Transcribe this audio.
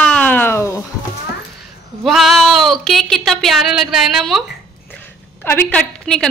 वाह, केक कितना प्यारा लग रहा है ना वो। अभी कट नहीं करना।